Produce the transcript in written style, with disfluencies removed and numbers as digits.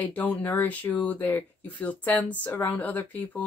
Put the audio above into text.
They don't nourish you, you feel tense around other people.